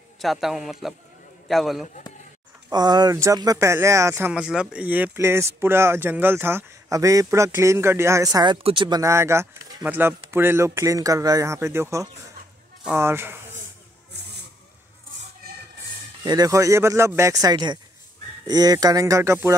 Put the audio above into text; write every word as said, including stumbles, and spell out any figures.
चाहता हूँ, मतलब क्या बोलूँ। और जब मैं पहले आया था मतलब ये प्लेस पूरा जंगल था, अभी पूरा क्लीन कर दिया है, शायद कुछ बनाएगा, मतलब पूरे लोग क्लीन कर रहे हैं यहाँ पे देखो। और ये देखो, ये मतलब बैक साइड है, ये करेंघर का पूरा।